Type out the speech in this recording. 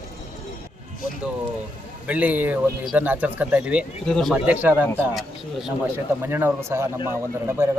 ಒಂದು ಬೆಳ್ಳಿ ಒಂದು ಇದನ್ನು ಆಚರಿಸ್ಕೊಂತ ಇದ್ದೀವಿ. ನಮ್ಮ ಅಧ್ಯಕ್ಷರಾದಂಥ ನಮ್ಮ ಶ್ವೇತ ಮಂಜಣ್ಣವ್ರಿಗೂ ಸಹ ನಮ್ಮ ಒಂದು ರಣಭೈರವ.